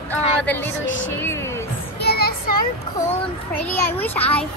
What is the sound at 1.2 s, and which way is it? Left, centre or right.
Music, centre.